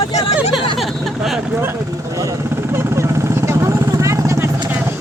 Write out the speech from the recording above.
તમે કયો તો. એ તો હું સારું તમારે.